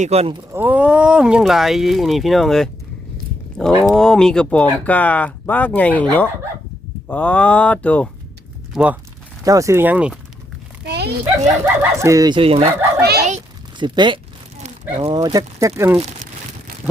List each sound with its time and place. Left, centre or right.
0.0 s speech: right
0.5 s speech: centre
8.7 s speech: centre
10.8 s a sound: right
11.6 s speech: centre
13.0 s a child's voice: right
13.2 s a sound: right
14.6 s speech: right
16.8 s vehicle: centre